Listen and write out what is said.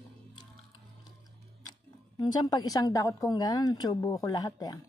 Minsan pag isang dakot kong ganun, subo ko lahat eh.